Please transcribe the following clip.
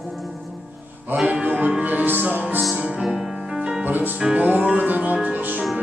I know it may sound simple, but it's more than a cliche.